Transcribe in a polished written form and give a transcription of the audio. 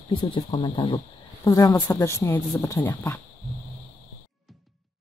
Wpisujcie w komentarzu. Pozdrawiam Was serdecznie i do zobaczenia. Pa!